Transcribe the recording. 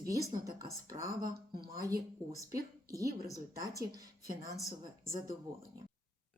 Звісно, така справа має успіх і в результаті фінансове задоволення.